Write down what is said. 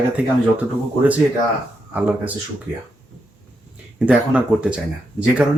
থেকে আমি যতটুকু করেছি এটা আল্লাহর কাছে শুকরিয়া, কিন্তু এখন আর করতে চাই না। যে কারণে।